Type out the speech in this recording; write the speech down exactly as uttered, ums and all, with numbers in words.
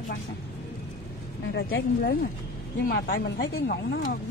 Đang ra trái cũng lớn rồi. Nhưng mà tại mình thấy cái ngọn nó.